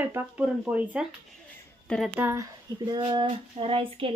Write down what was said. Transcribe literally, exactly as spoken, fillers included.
स्वयंपाक पुरणपोळीचा. तर आता इकडं राईस केला.